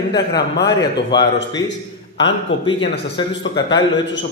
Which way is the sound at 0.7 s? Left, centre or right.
Centre.